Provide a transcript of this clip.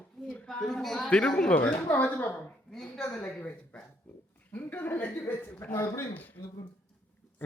திரும்ப. திரும்ப வச்சு பார்ப்போம். நீ இந்த தலைக்கு வச்சுப்பேன், இந்த தலைக்கு வச்சுப்பேன். அது புரியுங்க, அது புரியுங்க.